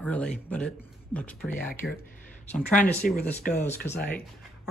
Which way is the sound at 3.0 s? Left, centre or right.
Centre.